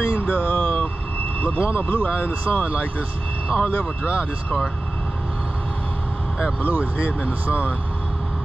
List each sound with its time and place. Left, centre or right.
0.0 s a sound: left
1.6 s speech: left
2.4 s speech: left
7.1 s speech: left